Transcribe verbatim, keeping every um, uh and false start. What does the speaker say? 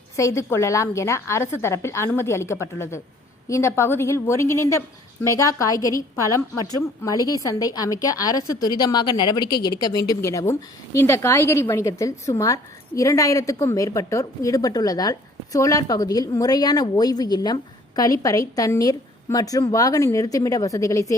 செய்து கொள்ளலாம் என அரசு தரப்பில் அனுமதி அளிக்கப்பட்டுள்ளது. இந்த பகுதியில் ஒருங்கிணைந்த மெகா காய்கறி, பழம் மற்றும் மளிகை சந்தை அமைக்க அரசு துரிதமாக நடவடிக்கை எடுக்க வேண்டும் எனவும், இந்த காய்கறி வணிகத்தில் சுமார் இரண்டாயிரத்துக்கும் மேற்பட்டோர் ஈடுபட்டுள்ளதால் சோலார் பகுதியில் முறையான ஓய்வு இல்லம், கழிப்பறை, தண்ணீர் மற்றும் வாகன நிறுத்துமிட வசதிகளை.